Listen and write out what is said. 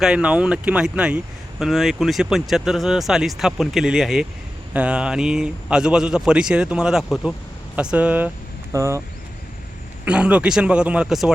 काय नाव नक्की माहीत नाही, पण 1975 साली स्थापन केलेली आहे. आणि आजूबाजूचा परिसर तुम्हाला दाखवतो. असं लोकेशन बघा, तुम्हाला कसं वाटतं.